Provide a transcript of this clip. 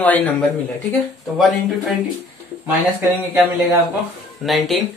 वही नंबर मिला, ठीक है। तो 1 इंटू 20 माइनस करेंगे क्या मिलेगा आपको 19।